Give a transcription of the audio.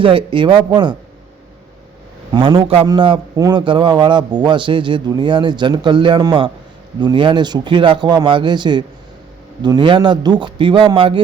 જાય એવા પણ મનોકામના પૂર્ણ કરવાવાળા ભુવા છે, જે દુનિયાને જનકલ્યાણમાં દુનિયાને સુખી રાખવા માગે છે, દુનિયાના દુઃખ પીવા માગે.